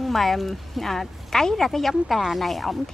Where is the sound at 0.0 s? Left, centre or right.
Centre.